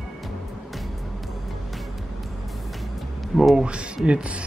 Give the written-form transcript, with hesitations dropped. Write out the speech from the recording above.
Oh, it's